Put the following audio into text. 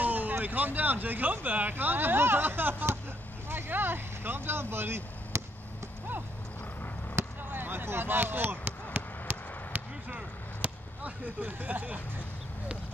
Wait, calm down, Jacob. Come back. Calm down. My God. Calm down, buddy. No way I 5-4, 5-4. Your turn.